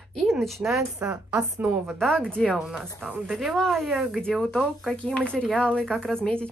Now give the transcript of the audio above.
И начинается основа, да, где у нас там долевая, где уток, какие материалы, как разметить.